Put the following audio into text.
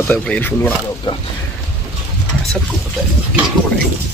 पता है अप्रैल फूल बनाना होगा, सबको पता है, किसको बनाएगा।